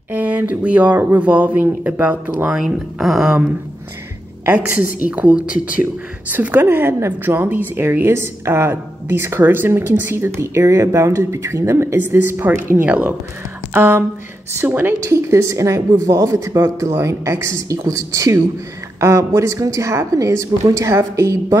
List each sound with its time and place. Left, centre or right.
0.1 s speech: right
2.5 s speech: centre
4.5 s a woman's voice: centre
15.0 s a woman's voice: right